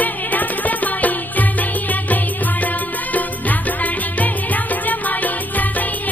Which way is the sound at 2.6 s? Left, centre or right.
Left.